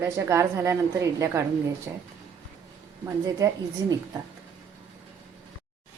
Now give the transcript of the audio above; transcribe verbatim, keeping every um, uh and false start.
थोड्याशा गार झाल्यानंतर इडल्या काढून घ्यायच्या आहेत, म्हणजे त्या इझी निघतात.